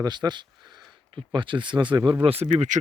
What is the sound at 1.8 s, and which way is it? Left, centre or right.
Speech, right.